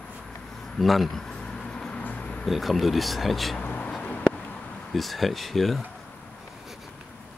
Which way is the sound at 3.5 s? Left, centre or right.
Left.